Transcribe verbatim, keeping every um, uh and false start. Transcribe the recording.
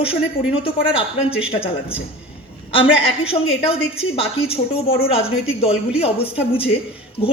প্রহসনে পরিণত করার আপ্রাণ চেষ্টা চালাচ্ছে। আমরা একই সঙ্গে এটাও দেখছি, বাকি ছোট বড় রাজনৈতিক দলগুলি অবস্থা বুঝে।